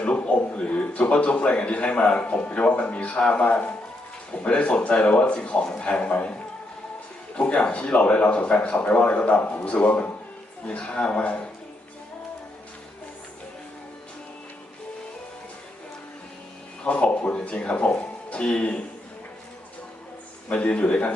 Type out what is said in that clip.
ลูกอมหรือจุ๊บจุ๊บอะไรเงี้ยที่ให้มาผมคิดว่ามันมีค่ามาก ผมไม่ได้สนใจเลยว่าสิ่งของมันแพงไหม ทุกอย่างที่เราได้รับจากแฟนคลับไม่ว่าอะไรก็ตามผมรู้สึกว่ามันมีค่ามาก ก็ขอบคุณจริงๆครับผมที่มายืนอยู่ด้วยกัน